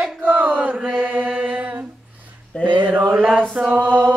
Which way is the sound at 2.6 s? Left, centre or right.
Right.